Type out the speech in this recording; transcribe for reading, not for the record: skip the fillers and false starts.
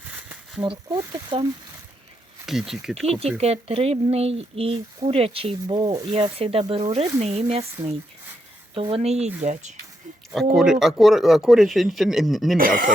Муркотикам. Кітікет купив. Кітікет рибний і курячий, бо я завжди беру рибний і м'ясний, то вони їдять. А курячий це не м'ясо.